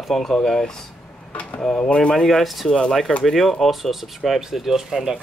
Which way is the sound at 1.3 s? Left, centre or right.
Left.